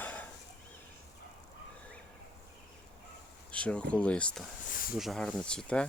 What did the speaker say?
Широколиста. Дуже гарно цвіте.